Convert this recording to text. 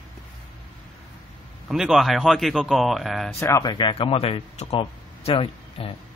咁呢個係開機嗰個 set up 嚟嘅，咁我哋逐個即係。